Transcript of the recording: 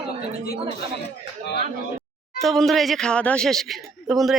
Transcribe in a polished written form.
তো বন্ধুরা, এই যে খাওয়া দাওয়া শেষ। তো বন্ধুরা।